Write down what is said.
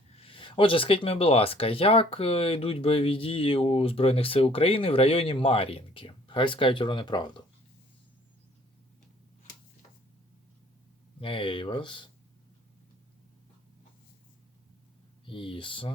Отже, скажіть мені, будь ласка, як йдуть бойові дії у Збройних сил України в районі Мар'їнки? Хай скажуть вони правду. Ейвас. Іса.